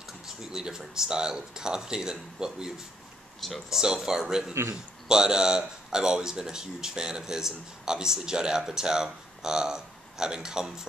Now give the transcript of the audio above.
Completely different style of comedy than what we've so far written. Mm-hmm. But I've always been a huge fan of his, and obviously Judd Apatow, having come